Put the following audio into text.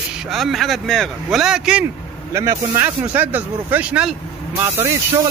اهم حاجة دماغك. ولكن لما يكون معاك مسدس professional مع طريقه شغل.